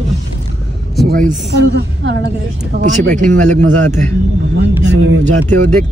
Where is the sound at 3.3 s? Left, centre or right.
Right.